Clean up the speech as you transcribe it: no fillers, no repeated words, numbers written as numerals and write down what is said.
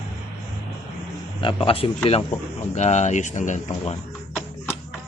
Napakasimple lang po mag-ayos ng ganitong kuwan.